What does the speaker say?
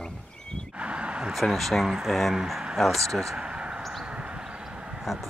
I'm finishing in Elstead at the